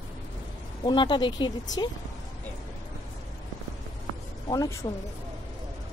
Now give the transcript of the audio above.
ওড়নাটা দেখিয়ে দিচ্ছি, অনেক সুন্দর।